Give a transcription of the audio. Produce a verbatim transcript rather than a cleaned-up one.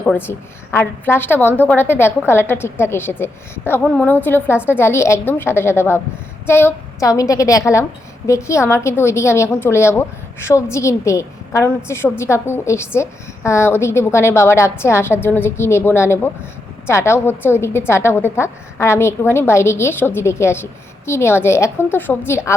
করেছি। আর ফ্ল্যাশটা বন্ধ করাতে দেখো কালারটা ঠিকঠাক এসেছে। তখন মনে হচ্ছিলো ফ্ল্যাশটা জ্বালিয়ে একদম সাদা সাদা ভাব। যাই হোক, চাউমিনটাকে দেখালাম। দেখি আমার কিন্তু ওইদিকে আমি এখন চলে যাব সবজি কিনতে, কারণ হচ্ছে সবজি কাকু এসছে। ওদিক দিয়ে বুকানের বাবা ডাকছে আসার জন্য যে কী নেবো না নেবো। চাটাও হচ্ছে ওই দিক দিয়ে, চাটা হতে থাক, আর আমি একটুখানি বাইরে গিয়ে সবজি দেখে আসি কী নেওয়া যায়। এখন তো সবজির।